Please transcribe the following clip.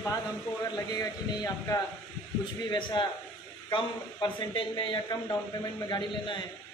बाद हमको अगर लगेगा कि नहीं, आपका कुछ भी वैसा कम परसेंटेज में या कम डाउन पेमेंट में गाड़ी लेना है।